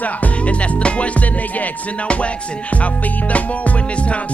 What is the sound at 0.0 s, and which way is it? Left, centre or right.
Music, left.